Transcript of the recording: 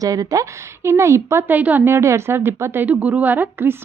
ಇರುತ್ತೆ. ಇನ್ನು 25/12/2025 ಗುರುವಾರ.